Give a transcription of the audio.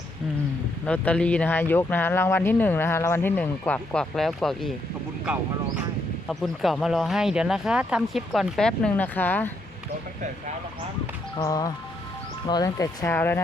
ลอตเตอรี่นะคะ ยกนะคะรางวัลที่หนึ่งนะคะรางวัลที่หนึ่งกวักกวักแล้วกวักอีก เอาบุญเก่ามารอให้ เอาบุญเก่ามารอให้เดี๋ยวนะคะทำคลิปก่อนแป๊บหนึ่งนะคะ รอตั้งแต่เช้าแล้วครับ อ๋อ รอตั้งแต่เช้าแล้วนะ